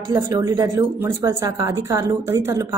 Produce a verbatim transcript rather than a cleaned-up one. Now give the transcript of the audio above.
పార్టీల ఫ్లోర్ లీడర్లు, మున్సిపల్ శాఖ అధికారులు తదితరులు.